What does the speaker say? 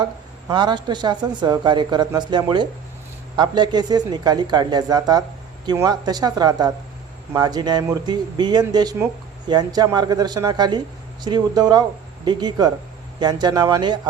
महाराष्ट्र शासन सहकार्य करत नसल्यामुळे आपल्या केसेस निकाली काढल्या जातात किंवा तशाच राहतात. माजी न्यायमूर्ती BN Deshmukh यांच्या मार्गदर्शनाखाली श्री उद्धवराव डिग्गीकर यांच्या नावाने.